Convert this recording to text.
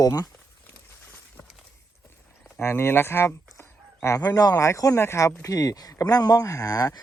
ผม นี่แหละครับ พี่น้องหลายคนนะครับที่กำลังมองหา